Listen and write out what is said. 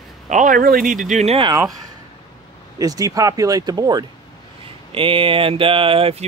All I really need to do now is depopulate the board. And if you